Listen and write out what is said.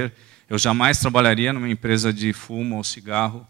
Eu jamais trabalharia numa empresa de fumo ou cigarro.